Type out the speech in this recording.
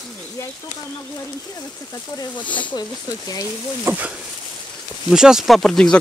Я только могу ориентироваться, который вот такой высокий, а его нет. Ну сейчас папоротник.